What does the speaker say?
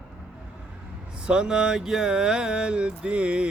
Sana geldim.